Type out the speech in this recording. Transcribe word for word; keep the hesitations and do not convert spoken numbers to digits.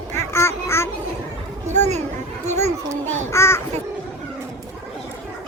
아, 아, 아, 이거는, 이건 좋은데. 아.